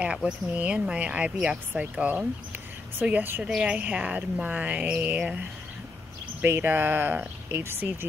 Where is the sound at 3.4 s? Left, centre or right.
Centre.